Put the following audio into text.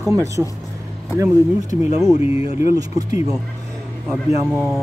Commercio, parliamo degli ultimi lavori a livello sportivo. Abbiamo